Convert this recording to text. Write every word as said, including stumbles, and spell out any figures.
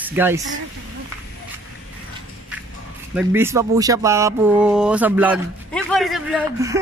Guys. Nagbihis pa po siya para po sa vlog. Ay, para sa vlog.